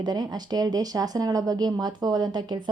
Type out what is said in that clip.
ಅಷ್ಟೇ ಅಲ್ಲದೆ ಶಾಸನಗಳ ಬಗ್ಗೆ ಮಹತ್ವವಾದಂಥ ಕೆಲಸ.